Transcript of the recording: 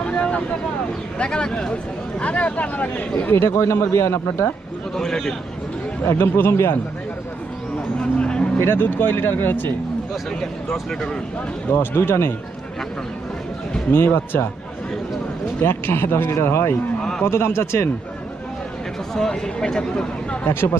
এটা কয় নাম্বার বিয়ান আপনারটা? একদম প্রথম বিয়ান। এটা দুধ কয় লিটার করে হচ্ছে? 10 লিটার। 10, দুইটা নেই? মেয়ে বাচ্চা, একটা 10 লিটার হয়। কত দাম চাচ্ছেন? 100।